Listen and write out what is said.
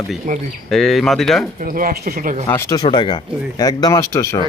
মাদি। এই মাদিটা? এটা 800 টাকা। 800 টাকা, একদম 800।